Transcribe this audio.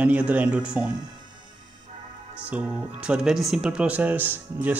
Any other Android phone. So it's a very simple process. Just